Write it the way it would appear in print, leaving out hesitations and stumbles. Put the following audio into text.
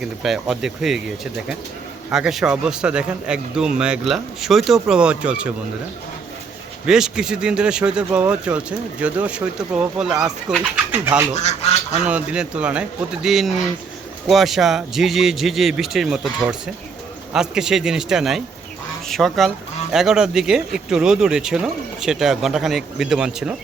কিন্তু প্রায় অর্ধেক হয়ে গিয়েছে। দেখেন আকাশের অবস্থা, দেখেন একদম মেঘলা, শৈত্যপ্রবাহ চলছে বন্ধুরা। বেশ কিছুদিন ধরে শৈত্যপ্রবাহ চলছে, যদিও শৈত্যপ্রবাহ পড়লে আজকেও একটু ভালো অন্য দিনের তুলনায়। প্রতিদিন কুয়াশা ঝিঝি ঝিঝি বৃষ্টির মতো ঝরছে, আজকে সেই জিনিসটা নাই। সকাল 11টার দিকে একটু রোদ উঠেছিল, সেটা ঘন্টাখানেক বিদ্যমান ছিল।